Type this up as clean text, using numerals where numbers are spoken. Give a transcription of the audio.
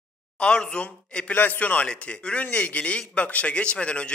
Arzum epilasyon aleti. Ürünle ilgili ilk bakışa geçmeden önce